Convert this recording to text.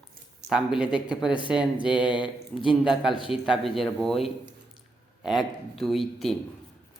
থাম্বনেলে দেখতে পেরেছেন যে জিন্দা কালসি তাবিজের বই 1, 2, 3।